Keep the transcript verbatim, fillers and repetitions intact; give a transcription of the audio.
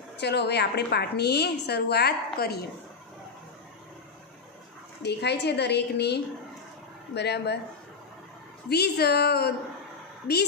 ચલો, હવે આપણે પાઠની શરૂઆત કરીએ. દેખાય છે દરેકને? બરાબર. વીસ બી.